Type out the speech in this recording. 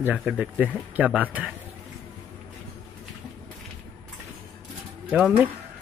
जाकर देखते हैं क्या बात है। क्या मम्मी?